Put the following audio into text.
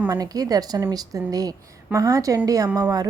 మనకి దర్శనమిస్తుంది. మహాచండీ అమ్మవారు.